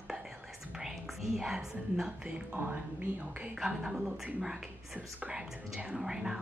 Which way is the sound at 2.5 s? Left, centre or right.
Right.